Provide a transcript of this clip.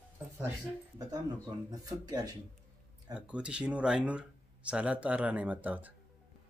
ጠፋሽ። በጣም ነው እኮ ንፍቅ ያልሽኝ። አጎትሽ ይኑር አይኑር ሳላጣራ ነው የመጣሁት።